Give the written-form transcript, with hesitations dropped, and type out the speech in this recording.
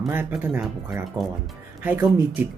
มารถพัฒนาบุคลากร ให้เขามีจิต